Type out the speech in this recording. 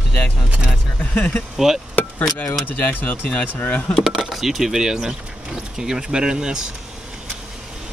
To Jacksonville 2 nights in a row. What? Pretty bad we went to Jacksonville 2 nights in a row. It's YouTube videos, man. Can't get much better than this.